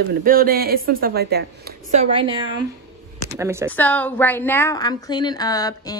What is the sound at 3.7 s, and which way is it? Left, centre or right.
A woman's voice, centre.